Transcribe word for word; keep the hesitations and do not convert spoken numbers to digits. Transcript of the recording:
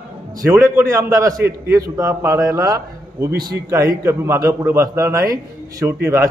जेवढे कोणी आमदार असेल ते सुद्धा पाडायला ओबीसी काही कमी मागं पुढे बसणार नाही. शेवटी राज.